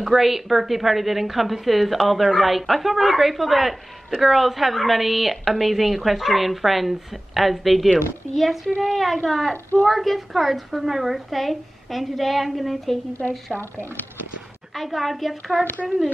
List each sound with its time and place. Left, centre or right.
0.0 s a woman's voice: centre
14.7 s a woman's voice: centre